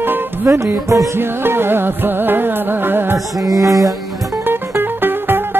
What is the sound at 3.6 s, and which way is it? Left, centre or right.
Music, right.